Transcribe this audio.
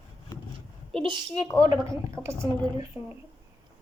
Bebişlik orada, bakın, kafasını görüyorsunuz.